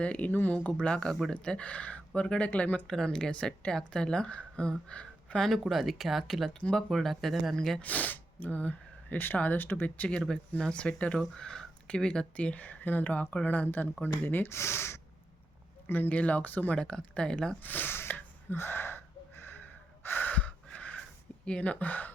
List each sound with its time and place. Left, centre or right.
0.0 s speech: left
2.8 s speech: centre
7.8 s speech: left
11.2 s speech: centre; by 15.0 s left
15.9 s speech: left
17.6 s sneeze: left
21.4 s speech: centre